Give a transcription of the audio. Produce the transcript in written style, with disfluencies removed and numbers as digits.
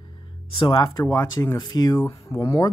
So after watching a few, well, more